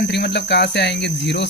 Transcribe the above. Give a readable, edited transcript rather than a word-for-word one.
3 मतलब कहाँ से आएंगे, 0।